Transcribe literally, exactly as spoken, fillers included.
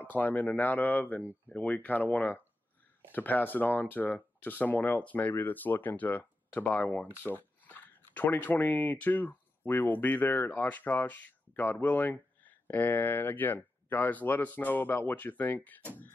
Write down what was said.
Climb in and out of, and, and we kinda wanna to pass it on to, to someone else maybe that's looking to, to buy one. So twenty twenty-two, we will be there at Oshkosh, God willing. And again, guys, let us know about what you think.